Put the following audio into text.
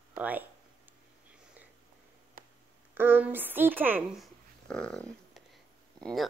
Right. C10. No.